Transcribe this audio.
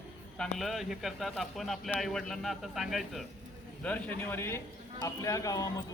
चांगलं हे करतात. आपण आपल्या आईवडिलांना आता सांगायचं, दर शनिवारी आपल्या गावामधून.